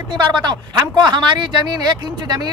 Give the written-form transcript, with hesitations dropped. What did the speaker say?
कितनी बार बताऊं, हमको हमारी जमीन 1 इंच जमीन।